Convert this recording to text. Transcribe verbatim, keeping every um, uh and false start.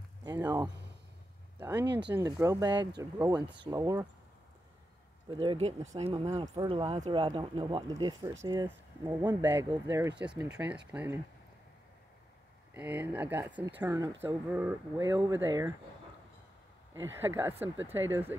And uh, the onions in the grow bags are growing slower, but they're getting the same amount of fertilizer. I don't know what the difference is. Well, one bag over there has just been transplanted. And I got some turnips over, way over there. And I got some potatoes that